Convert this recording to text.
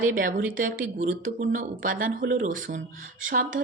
ব্যবহৃত একটি গুরুত্বপূর্ণ উপাদান হলো রসুন। সব।